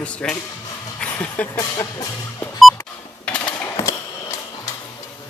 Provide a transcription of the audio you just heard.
Strength.